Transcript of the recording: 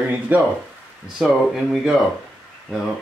You need to go. And so in we go. Now,